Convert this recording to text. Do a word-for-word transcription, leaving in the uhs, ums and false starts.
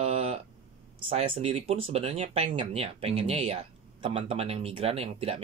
Saya sendiri pun sebenarnya pengennya, pengennya ya teman-teman yang migran yang tidak.